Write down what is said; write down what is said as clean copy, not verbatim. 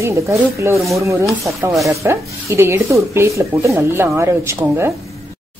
இந்த கருவேப்பிலை ஒரு முறுமுறுன்னு சத்தம் வர்றப்ப இதை எடுத்து ஒரு பிளேட்ல போட்டு நல்லா ஆற வச்சுக்கோங்க.